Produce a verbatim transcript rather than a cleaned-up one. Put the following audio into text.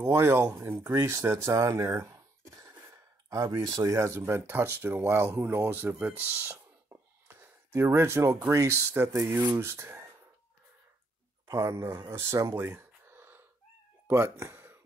Oil and grease that's on there obviously hasn't been touched in a while. Who knows if it's the original grease that they used upon the assembly. But